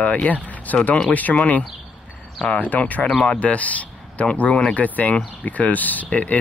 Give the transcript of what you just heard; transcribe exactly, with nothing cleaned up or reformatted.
Uh, yeah, so don't waste your money. Uh, don't try to mod this. Don't ruin a good thing, because it,